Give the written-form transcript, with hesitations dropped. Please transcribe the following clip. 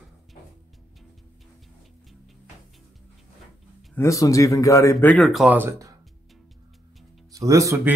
And this one's even got a bigger closet. So this would be